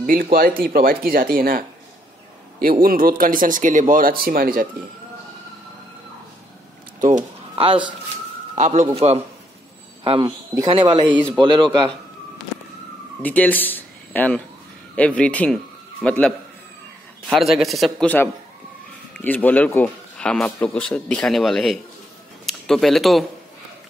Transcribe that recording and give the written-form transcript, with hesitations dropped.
Build quality provide की जाती है ना, ये उन रोड कंडीशंस के लिए बहुत अच्छी मानी जाती है। तो आज आप लोगों को हम दिखाने वाले हैं इस बोलेरो का details and everything, मतलब हर जगह से सब कुछ आप इस बोलेरो को हम आप लोगों से दिखाने वाले हैं। तो पहले तो।